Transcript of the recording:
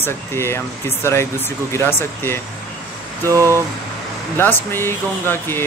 सकते हैं, हम किस तरह एक दूसरे को गिरा सकते हैं। तो लास्ट में यही कहूँगा कि।